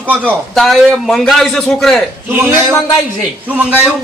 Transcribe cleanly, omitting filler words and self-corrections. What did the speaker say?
કહો છો? તારે મંગાવ્યું છે છોકરે. શું મંગાવ્યું? મંગાવ્યું છે. શું મંગાવ્યું?